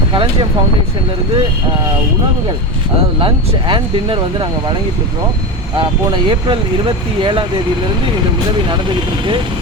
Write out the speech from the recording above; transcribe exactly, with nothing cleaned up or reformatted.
களஞ்சியம் ஃபவுண்டேஷன்லேருந்து உணவுகள், அதாவது lunch and dinner வந்து நாங்கள் வழங்கிட்டு இருக்கிறோம். ஆஹ் போன ஏப்ரல் இருபத்தி ஏழாம் தேதியிலிருந்து இந்த உதவி நடந்துகிட்டு இருக்கு.